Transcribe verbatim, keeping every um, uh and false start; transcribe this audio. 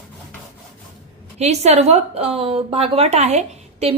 हे सर्व भागवाट आहे ते.